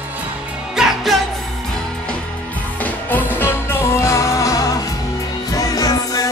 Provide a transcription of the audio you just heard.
Oh no no ah.